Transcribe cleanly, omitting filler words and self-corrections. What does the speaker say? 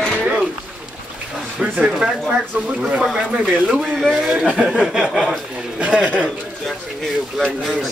We say backpacks, so what the fuck that made me Louis, man? Jackson Hill, Black.